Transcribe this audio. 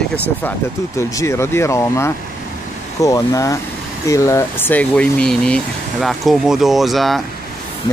Che si è fatta tutto il giro di Roma con il Segway Mini, la comodosa.